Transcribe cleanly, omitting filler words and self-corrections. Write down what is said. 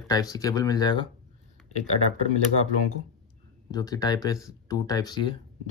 Type सी cable मिल जाएगा, एक adapter मिलेगा आप लोगों को जो कि type S to type C है।